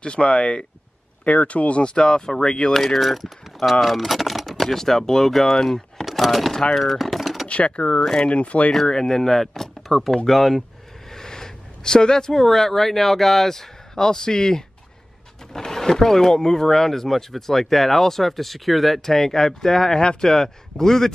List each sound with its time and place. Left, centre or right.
0.0 s speech: left
2.0 s speech: centre
2.7 s speech: centre
6.7 s typing: centre
7.4 s speech: left
8.0 s speech: centre
8.3 s speech: left
8.8 s speech: centre